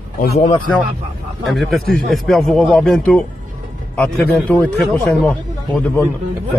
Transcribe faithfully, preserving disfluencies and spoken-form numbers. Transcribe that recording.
En vous remerciant, M G Prestige espère vous revoir bientôt. À très bientôt et très prochainement pour de bonnes fêtes.